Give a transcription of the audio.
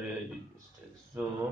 So.